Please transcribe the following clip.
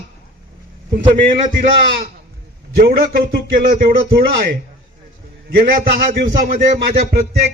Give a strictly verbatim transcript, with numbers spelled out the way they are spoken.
तुमचं मेहनतीला जेवढं कौतुक केलं तेवढं थोडं आहे. गेल्या दहा दिवसामध्ये माझ्या प्रत्येक.